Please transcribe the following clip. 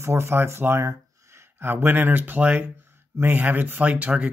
4/5 flyer. When enters play, may have it fight target.